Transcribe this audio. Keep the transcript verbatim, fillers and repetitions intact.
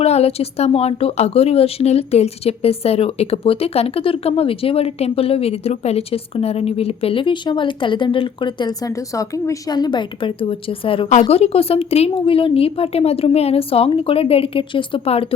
కూడా ఆలోచిస్తాము అంటూ అఘోరి వర్షిణిలు తేల్చి చెప్పేశారు. ఇకపోతే కనకదుర్గమ్మ విజయవాడ టెంపుల్లో వీరిద్దరూ పెళ్లి చేసుకున్నారని, వీళ్ళ పెళ్లి విషయం వాళ్ళ తల్లిదండ్రులకు కూడా తెలుసు అంటూ షాకింగ్ విషయాల్ని బయట పెడుతూ వచ్చేశారు. అఘోరి కోసం త్రీ మూవీలో నీ పాటే మధురమే అనే సాంగ్ ని కూడా డెడికేట్ చేస్తూ పాడుతూ.